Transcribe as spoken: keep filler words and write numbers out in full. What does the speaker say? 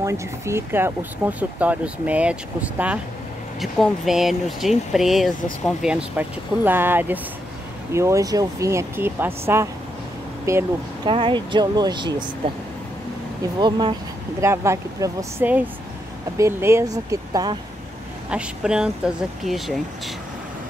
Onde fica os consultórios médicos, tá? De convênios de empresas, convênios particulares. E hoje eu vim aqui passar pelo cardiologista. E vou gravar aqui para vocês a beleza que tá as plantas aqui, gente.